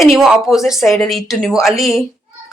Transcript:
ನೀವು ಆಪೋಸಿಟ್ ಸೈಡಲ್ಲಿ ಇಟ್ಟು ನೀವು ಅಲ್ಲಿ.